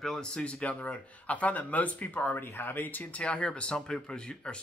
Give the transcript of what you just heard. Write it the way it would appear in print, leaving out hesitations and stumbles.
Bill and Susie down the road. I found that most people already have AT&T out here, but some people are